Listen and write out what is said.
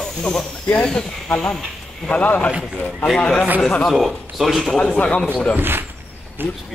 Wie heißt das? Halam. Halal heißt es. Halal, das sind so solche Alles Haram, Bruder.